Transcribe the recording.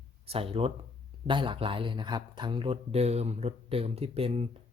ใส่รถได้หลากหลายเลยนะครับ ทั้งรถเดิม รถเดิมที่เป็น